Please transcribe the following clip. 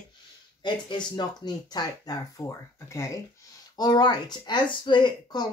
Het is nog niet tijd daarvoor, oké? Alright, as we come.